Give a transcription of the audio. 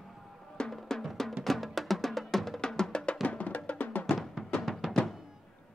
(no speech)